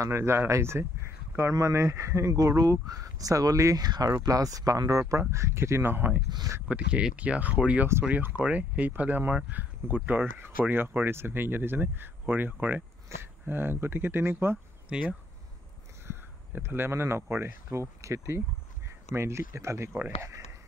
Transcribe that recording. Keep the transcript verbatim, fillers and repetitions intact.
ৰাইজে, কাৰণ মানে গৰু ছাগলী আৰু প্লাছ বান্দৰৰ পৰা খেতি নহয়। গতিকে এতিয়া সৰিয়হ চৰিয়হ কৰে। সেইফালে আমাৰ গোটৰ সৰিয়হ কৰিছিল, সেই ইয়াত সৰিয়হ কৰে। গতিকে তেনেকুৱা এয়া এফালে মানে নকৰে, তো খেতি মেইনলি এফালে কৰে।